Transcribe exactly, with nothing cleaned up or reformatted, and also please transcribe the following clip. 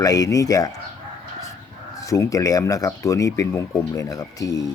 ไหล่นี้จะ สูงจะแหลมนะครับ ตัวนี้เป็นวงกลมเลยนะครับ ที่